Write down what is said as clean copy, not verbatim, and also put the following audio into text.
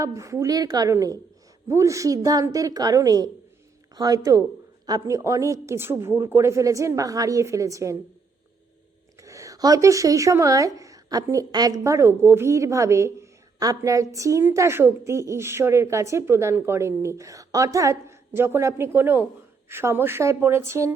ভুলের কারণে, ভুল সিদ্ধান্তের কারণে হয়তো আপনি অনেক কিছু ভুল করে ফেলেছেন বা হারিয়ে ফেলেছেন। হয়তো সেই সময় আপনি একবারও গভীরভাবে আপনার চিন্তা শক্তি ঈশ্বরের কাছে প্রদান করেননি। অর্থাৎ যখন আপনি কোনো সমস্যায় পড়েছেন।